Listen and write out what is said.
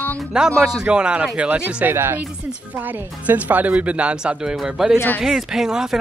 Not much is going on up here, let's just say that. Crazy since Friday. Since Friday, we've been nonstop doing work, but it's okay, it's paying off and